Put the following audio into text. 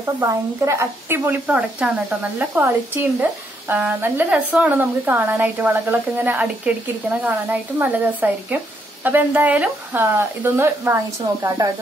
അപ്പൊ ഭയങ്കര അടിപൊളി പ്രോഡക്റ്റ് ആണ് കേട്ടോ. നല്ല ക്വാളിറ്റി ഉണ്ട്, നല്ല രസമാണ് നമുക്ക് കാണാനായിട്ട്. വളകളൊക്കെ ഇങ്ങനെ അടുക്കിടുക്കിരിക്കണ കാണാനായിട്ടും നല്ല രസമായിരിക്കും. അപ്പൊ എന്തായാലും ഇതൊന്ന് വാങ്ങിച്ചു നോക്കാം കേട്ടോ.